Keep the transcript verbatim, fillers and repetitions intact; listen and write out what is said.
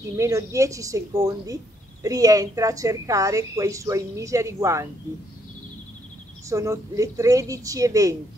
Meno dieci secondi rientra a cercare quei suoi miseri guanti. Sono le tredici e venti.